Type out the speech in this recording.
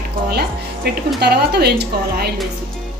పెట్టుకోవాలా. పెట్టుకున్న తర్వాత వేయించుకోవాలి ఆయిల్ వేసి.